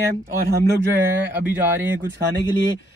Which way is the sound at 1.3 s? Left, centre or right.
Centre.